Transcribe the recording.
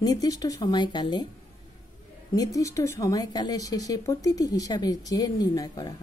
নির্দিষ্ট সময়কালের শেষে প্রতিটি হিসাবের জের নির্ণয় করা হয়।